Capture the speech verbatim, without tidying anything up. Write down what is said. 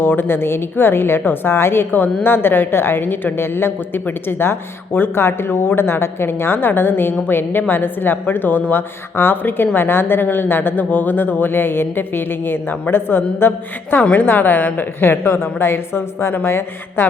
ഓടുന്നതെന്ന് എനിക്കും അറിയില്ല കേട്ടോ. സാരിയൊക്കെ ഒന്നാം തരമായിട്ട് അഴിഞ്ഞിട്ടുണ്ട്. എല്ലാം കുത്തിപ്പിടിച്ച് ഇതാ ഉൾക്കാട്ടിലൂടെ നടക്കുകയാണ്. ഞാൻ നടന്ന് നീങ്ങുമ്പോൾ എന്റെ മനസ്സിൽ അപ്പോഴും തോന്നുക ആഫ്രിക്കൻ വനാന്തരങ്ങളിൽ നടന്നു പോകുന്നത് പോലെ എന്റെ ഫീലിങ്. നമ്മുടെ സ്വന്തം തമിഴ്നാടാണ് കേട്ടോ, നമ്മുടെ അയൽ സംസ്ഥാനമായ.